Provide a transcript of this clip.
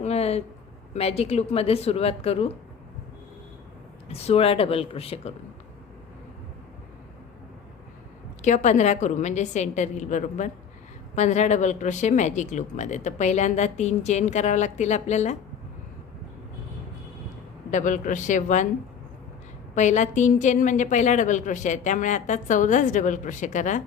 Magic लूपमध्ये सुरुवात करू 16 डबल क्रोशे करून किंवा 15 करू, म्हणजे सेंटर येईल बरोबर. 15 double crochet magic लूपमध्ये. तर पहिल्यांदा तीन चेन करावं लागतील आपल्याला. Double crochet one, पहिला तीन चेन म्हणजे पहिला डबल क्रोशे आहे, त्यामुळे आता 14च डबल क्रोशे करा.